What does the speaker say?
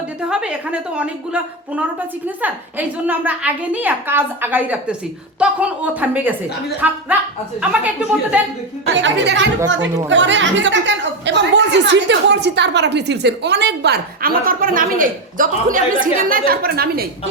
দিতে হবে, এখানে তো অনেকগুলো 15টা সিগনেচার, এই জন্য আমরা আগে নিয়ে কাজ আগাই রাখতেছি। তখন ও থামবে গেছে। আমাকে একটু বলতে দেন। আপনি দেখেন, পরে আপনি যখন এবং বলছি ছিঁড়তে বলছি, তারপর আপনি ছিঁড়ছেন অনেকবার। আমরা তারপরে নামি নেই, যতক্ষণ আপনি ছিঁড়েন নাই তারপরে নামি নেই।